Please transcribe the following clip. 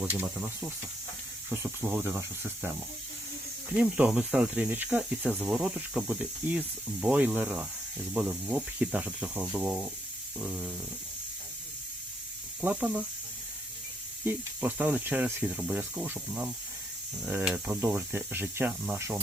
Знімати насоса, щось обслуговувати нашу систему. Крім того, ми ставили трійничка, і ця звороточка буде із бойлера. Із бойлера в обхід нашого трьохходового клапана. І поставили через фільтр обов'язково, щоб нам продовжити життя нашого.